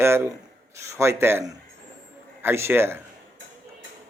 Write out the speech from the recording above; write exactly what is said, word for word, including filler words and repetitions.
এর শয়তান আইসা।